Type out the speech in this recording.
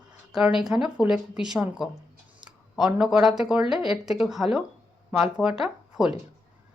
কারণ এখানে ফুলে ভীষণ কম। অন্য কড়াতে করলে এর থেকে ভালো মালপোয়াটা ফোলে।